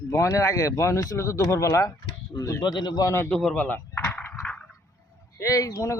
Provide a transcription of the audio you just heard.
বয়ানের আগে বয়ান হয়েছিল তো দুপুরবেলা, উদ্বোধনী বয়ান হয় দুপুরবেলা। এই মনে।